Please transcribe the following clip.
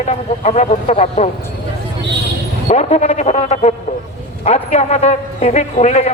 এটা আমরা বলতে বাধ্য হচ্ছি। বর্ধমানে যে ঘটনাটা ঘটলো, আজকে আমাদের টিভি খুললেই।